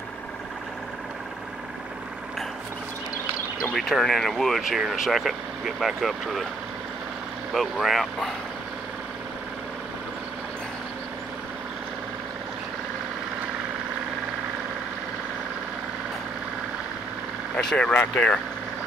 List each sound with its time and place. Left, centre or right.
3.7 s speech: centre
4.6 s speech: centre
7.5 s speech: centre
17.6 s speech: centre